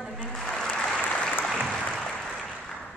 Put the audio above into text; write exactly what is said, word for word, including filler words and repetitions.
The Minnesota.